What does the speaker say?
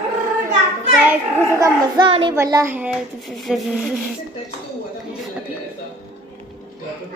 Guys बहुत ज़्यादा मज़ा आने वाला है।